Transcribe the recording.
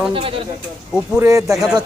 উপরে দেখা যাচ্ছে।